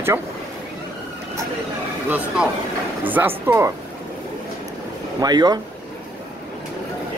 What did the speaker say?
Чем? За 100. За 100. Мое.